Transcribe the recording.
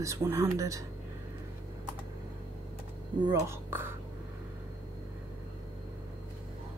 This one-handed rock.